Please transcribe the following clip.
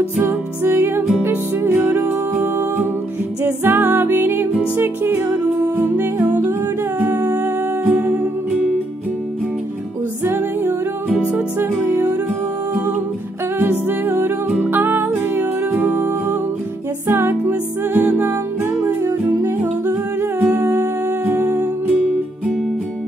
Kutuptayım, üşüyorum. Ceza benim, çekiyorum, ne olur dön. Uzanıyorum, tutamıyorum. Özlüyorum, ağlıyorum. Yasak mısın anlamıyorum, ne olur dön.